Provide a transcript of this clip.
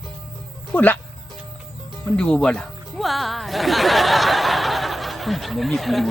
พูดละ มันอยู่บ่ล่ะ ว้าย เฮ้ยบ่มีผู้อยู่